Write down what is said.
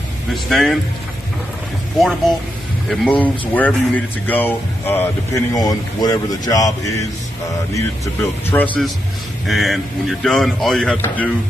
This stand is portable. It moves wherever you need it to go, depending on whatever the job is needed to build the trusses. And when you're done, all you have to do